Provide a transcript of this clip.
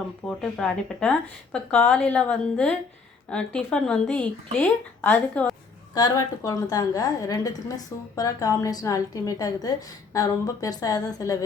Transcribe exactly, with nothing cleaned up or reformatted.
போட்டு இப்போ அனுப்பிட்டேன். இப்போ காலையில் வந்து டிஃபன் வந்து இட்லி, அதுக்கு கருவாட்டு குழம்பு தாங்க. ரெண்டுத்துக்குமே சூப்பராக காம்பினேஷன் அல்டிமேட்டாக இருக்குது. நான் ரொம்ப பெருசாக எதுவும் சில.